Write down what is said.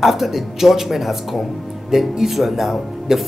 After the judgment has come, then Israel now, the